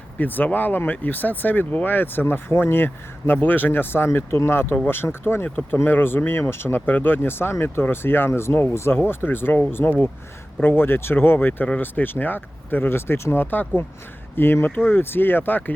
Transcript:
Під завалами. І все це відбувається на фоні наближення саміту НАТО в Вашингтоні. Тобто ми розуміємо, що напередодні саміту росіяни знову загострюють, знову проводять черговий терористичний акт, терористичну атаку. І метою цієї атаки